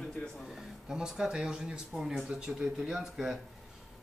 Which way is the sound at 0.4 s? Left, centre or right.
Centre.